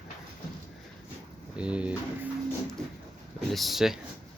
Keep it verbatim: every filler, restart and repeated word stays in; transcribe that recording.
Ee, böyle size.